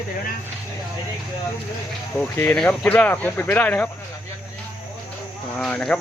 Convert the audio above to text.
โอเคนะครับ คิดว่าคงเป็นไปได้นะครับ นะครับ